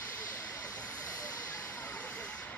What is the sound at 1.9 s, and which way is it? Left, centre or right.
Vehicle, left.